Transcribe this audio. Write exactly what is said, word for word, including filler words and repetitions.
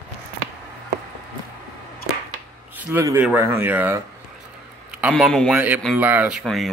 Just look at that right here, y'all. I'm on the one at my live stream.